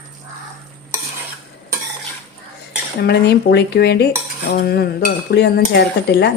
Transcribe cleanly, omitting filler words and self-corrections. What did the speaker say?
നമ്മളിനിയും പുളിക്ക് വേണ്ടി പുളിയൊന്നും ചേർത്തിട്ടില്ല.